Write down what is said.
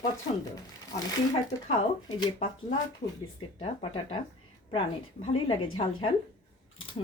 পছন্দ, অনেকেই হয়তো খাও। এই যে পাতলা খুব বিস্কিটটা, পাটাটা প্রাণের, ভালোই লাগে, ঝাল ঝাল।